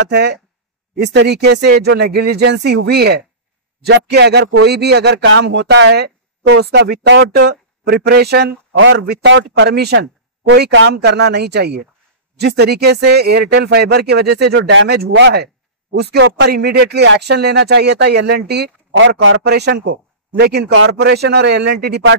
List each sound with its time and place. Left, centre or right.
0.1 s a man's voice: right